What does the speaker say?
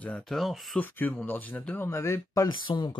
Ordinateur, sauf que mon ordinateur n'avait pas le son.